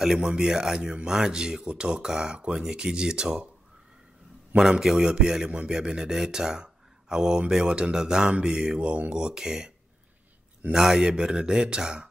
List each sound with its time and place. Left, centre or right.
0.0 s speech: centre
4.6 s speech: centre
9.2 s speech: centre
10.7 s speech: centre